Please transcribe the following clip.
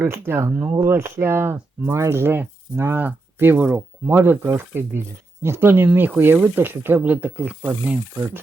Розтягнулося майже на півроку, може, трошки більше. Ніхто не міг уявити, що це буде такий складний процес.